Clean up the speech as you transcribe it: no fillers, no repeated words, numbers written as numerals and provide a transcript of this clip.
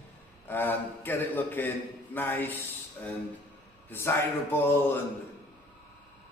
And get it looking nice and desirable and